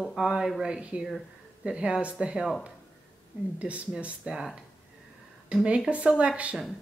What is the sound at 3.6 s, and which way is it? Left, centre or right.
Speech, right.